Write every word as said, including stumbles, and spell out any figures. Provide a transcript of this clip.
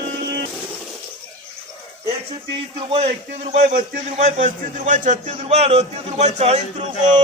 एकशे तीस रुपये, एकतीस रुपये, बत्तीस रुपये, पस्तीस रुपये, छत्तीस रुपये, अडतीस रुपये, चाळीस रुपये.